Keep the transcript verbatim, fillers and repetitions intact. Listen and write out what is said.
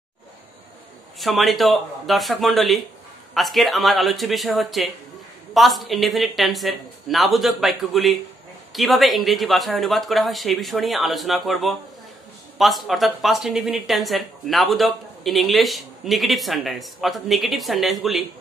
সম্মানিত দর্শক মণ্ডলী, আজকের আমার আলোচ্য বিষয় হচ্ছে পাস্ট ইনডেফিনিট টেন্সের নাবোধক বাক্যগুলি কিভাবে ইংরেজি ভাষায় অনুবাদ করা হয় সেই বিষয় নিয়ে আলোচনা করব। পাস্ট অর্থাৎ পাস্ট ইনডিফিনিট টেন্সের নাবোধক in English negative sentence, অর্থাৎ নেগেটিভ সেন্টেন্সগুলি।